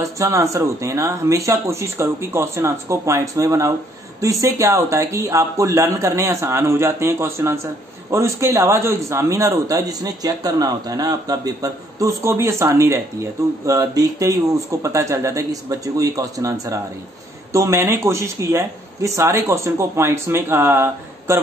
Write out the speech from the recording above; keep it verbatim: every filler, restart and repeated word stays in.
Question answer होते हैं ना, हमेशा कोशिश करो कि क्वेश्चन आंसर को पॉइंट्स में बनाओ। तो इससे क्या होता है कि आपको लर्न करने आसान हो जाते हैं क्वेश्चन आंसर। और उसके अलावा जो एग्जामिनर होता है जिसने चेक करना होता है ना आपका पेपर, तो उसको भी आसानी रहती है। तो देखते ही वो उसको पता चल जाता है कि इस बच्चे को ये क्वेश्चन आंसर आ रहे हैं। तो मैंने कोशिश की है कि सारे क्वेश्चन को पॉइंट्स में आ, कर।